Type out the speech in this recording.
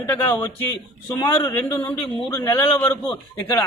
జంటగా వచ్చి సుమారు 2 నుండి 3 నెలల వరకు ఇక్కడ.